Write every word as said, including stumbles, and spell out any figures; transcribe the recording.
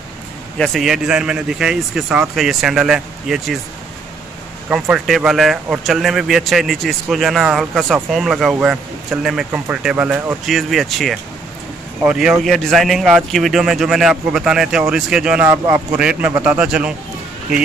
जैसे ये डिज़ाइन मैंने दिखाया, इसके साथ का ये सैंडल है, ये चीज़ कंफर्टेबल है और चलने में भी अच्छा है। नीचे इसको जो है ना हल्का सा फोम लगा हुआ है, चलने में कंफर्टेबल है और चीज़ भी अच्छी है। और ये हो गया डिज़ाइनिंग आज की वीडियो में जो मैंने आपको बताने थे। और इसके जो है ना आप आपको रेट में बताता चलूँ कि।